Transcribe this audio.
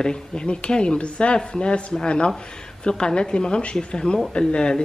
يعني كاين بزاف ناس معنا في القناة اللي ما همش يفهموا.